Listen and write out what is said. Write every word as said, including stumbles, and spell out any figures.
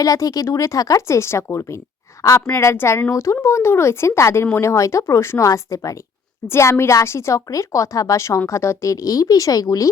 থেকে দূরে থাকার চেষ্টা করবেন। আপনারা যারা নতুন বন্ধু রয়েছেন তাদের মনে হয়তো প্রশ্ন আসতে পারে যে আমি রাশিচক্রের কথা বা সংখ্যাতত্ত্বের এই বিষয়গুলি।